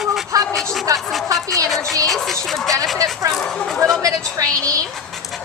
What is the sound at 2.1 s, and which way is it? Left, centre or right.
Music, centre.